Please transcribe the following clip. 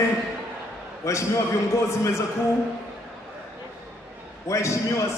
Waheshimiwa viongozi meza kuu, waheshimiwa.